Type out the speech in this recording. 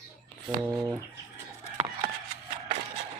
So.